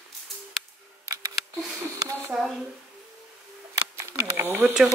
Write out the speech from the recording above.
Massage. Oh, wird dir.